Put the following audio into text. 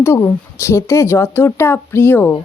কিন্তু খেতে যতটা প্রিয়।